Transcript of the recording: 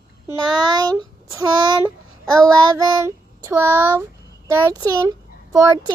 9, 10, 11, 12, 13, 14.